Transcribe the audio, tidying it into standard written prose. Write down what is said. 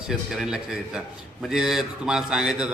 शेतकऱ्यांनी लक्षात घ्यायचा. म्हणजे तुम्हाला सांगायचं.